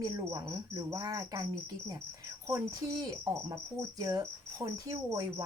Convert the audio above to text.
มียหลวงหรือว่าการมีกิ๊กเนี่ย คนที่ออกมาพูดเยอะ คนที่โวยว